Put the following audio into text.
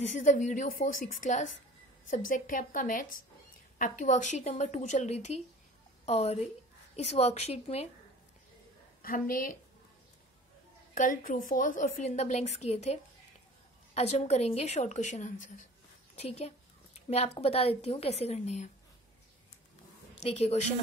This is the video for 6th class. Subject है आपका maths. आपकी वर्कशीट number 2 चल रही थी और इस वर्कशीट में हमने कल ट्रू फॉल्स और fill in the blanks किए थे। आज हम करेंगे short question answers. ठीक है, मैं आपको बता देती हूँ कैसे करने हैं। देखिए क्वेश्चन।